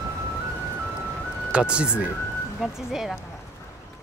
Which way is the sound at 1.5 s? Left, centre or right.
Centre.